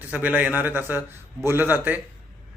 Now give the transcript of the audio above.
सभेला येणार आहेत असं बोललं जातंय.